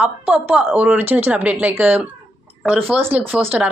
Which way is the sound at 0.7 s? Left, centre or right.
Right.